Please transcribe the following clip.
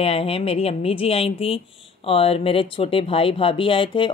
आए हैं। मेरी अम्मी जी आई थी और मेरे छोटे भाई भाभी आए थे।